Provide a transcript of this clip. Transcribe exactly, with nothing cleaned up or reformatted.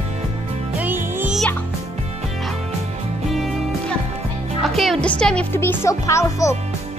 Yeah. Okay, this time you have to be so powerful.